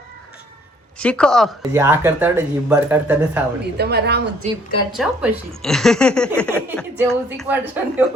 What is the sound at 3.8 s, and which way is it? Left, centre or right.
Speech, right.